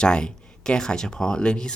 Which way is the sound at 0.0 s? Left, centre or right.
Centre.